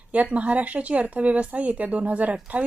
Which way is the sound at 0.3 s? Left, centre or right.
Right.